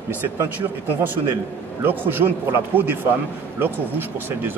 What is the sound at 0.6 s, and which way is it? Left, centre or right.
A man's voice, right.